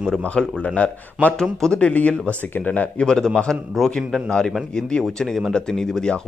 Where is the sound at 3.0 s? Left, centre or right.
Centre.